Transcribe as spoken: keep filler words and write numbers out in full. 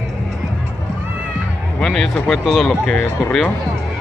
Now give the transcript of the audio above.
Bueno, y eso fue todo lo que ocurrió.